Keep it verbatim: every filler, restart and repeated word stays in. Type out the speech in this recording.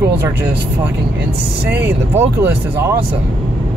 Are just fucking insane. The vocalist is awesome.